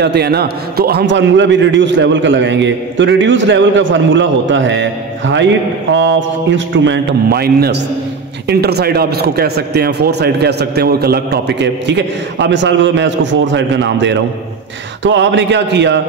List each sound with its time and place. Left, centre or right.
0.0 s a man's voice: right